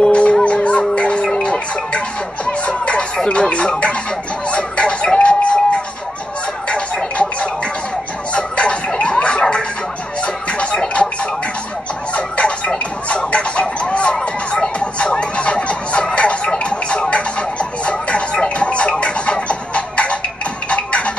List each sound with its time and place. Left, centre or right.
0.0 s music: left
3.2 s speech: left
4.5 s fowl: left
6.7 s music: left
12.1 s music: left